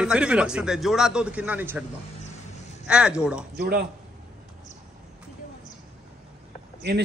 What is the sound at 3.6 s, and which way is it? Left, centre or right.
Speech, right.